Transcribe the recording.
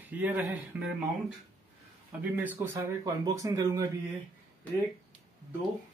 ये रहे मेरे माउंट। अभी मैं इसको सारे को अनबॉक्सिंग करूंगा। अभी ये 1 2।